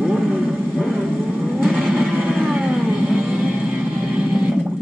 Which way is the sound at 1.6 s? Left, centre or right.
Centre.